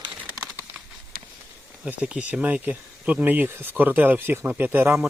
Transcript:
Ось такі сімейки. Тут ми їх скоротили всіх на 5 рамочках.